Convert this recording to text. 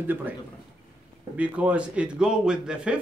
Brain because it go with the fifth.